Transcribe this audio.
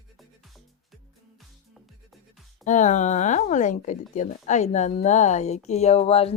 А, маленька дитина. Ай на-на, який я уважний.